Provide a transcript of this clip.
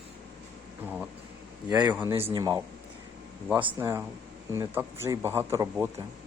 От. Я його не знімав. Власне, не так вже й багато роботи.